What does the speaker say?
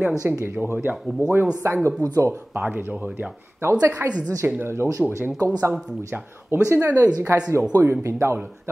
亮线给柔和掉。我们会用3个步骤把它给柔和掉。然后在开始之前呢，容许我先工商服务一下。我们现在呢已经开始有会员频道了。那